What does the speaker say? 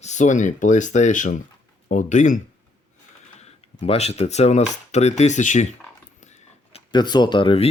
Sony PlayStation 1. Бачите, це у нас 3500.